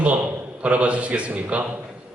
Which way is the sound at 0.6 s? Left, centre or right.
Right.